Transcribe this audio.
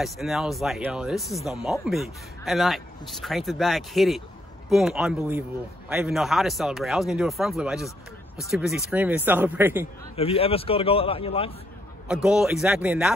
And then I was like, yo, this is the moment. And I just cranked it back, hit it. Boom, unbelievable. I didn't even know how to celebrate. I was gonna do a front flip. I just was too busy screaming and celebrating. Have you ever scored a goal like that in your life? A goal exactly in that